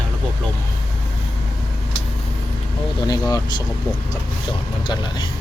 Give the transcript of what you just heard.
ระบบลม โอ้ตัวนี้ก็สกปรกกับจอดเหมือนกันละเนี่ย